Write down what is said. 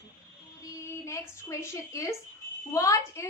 The next question is, what is